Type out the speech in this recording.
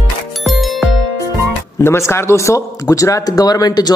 નમસ્કાર દોસ્તો, ગુજરાત ગવર્મેન્ટ.